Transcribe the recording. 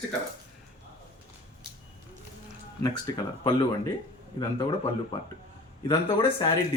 Next colour పళ్ళు అండి. ఇదంతా కూడా పళ్ళు పార్ట్. ఇదంతా కూడా శారీ.